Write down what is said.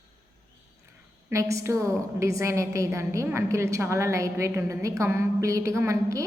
Next design అయితే ఇదండి. మనకి చాలా లైట్ వెయిట్ ఉంటుంది. కంప్లీట్గా మనకి.